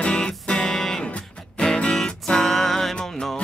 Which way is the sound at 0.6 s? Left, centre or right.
Centre.